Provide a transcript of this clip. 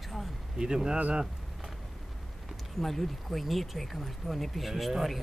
Idemo. Da, da. Ima ljudi koji nije čovjeka, ma to ne piše istorija.